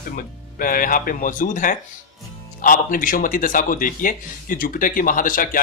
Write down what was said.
यहाँ पे मौजूद हैं। आप अपनी विषुवमती दशा को देखिए कि जुपिटर की महादशा क्या